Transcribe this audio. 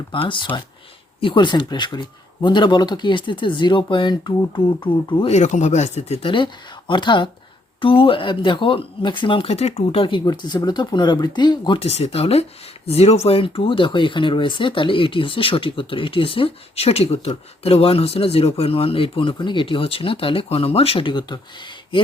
5, 6, equal sign press করি। বন্ধুরা, বলো তো কি আসতেছে? 0.2222 এরকমভাবে আসতেছে। তাহলে অর্থাৎ টু, দেখো, ম্যাক্সিমাম ক্ষেত্রে টুটার কী করতেছে বলো তো? পুনরাবৃত্তি ঘটতেছে। তাহলে 0.2 দেখো এখানে রয়েছে, তাহলে এটি হচ্ছে সঠিক উত্তর, এটি হচ্ছে সঠিক উত্তর। তাহলে ওয়ান হচ্ছে না, 0.18 পৌনঃপুনিক এটি হচ্ছে না, তাহলে ক নম্বর সঠিক উত্তর। এর।